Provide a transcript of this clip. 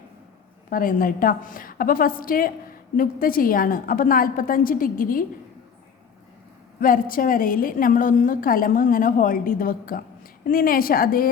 പറയുന്നത് കേട്ടോ. അപ്പോൾ ഫസ്റ്റ് നുക്ത ചെയ്യാണ്. അപ്പോൾ 45 ഡിഗ്രി വരച്ച വരയിൽ നമ്മളൊന്ന് കലമ് ഇങ്ങനെ ഹോൾഡ് ചെയ്ത് വെക്കുക. എന്നതിന് ശേഷം അതേ